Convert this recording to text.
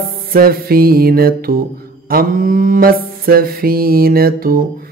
സഫീനതു അമ്മ സഫീനതു.